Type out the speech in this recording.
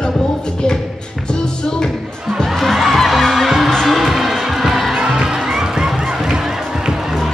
I won't forget too soon. I can't keep on losing you.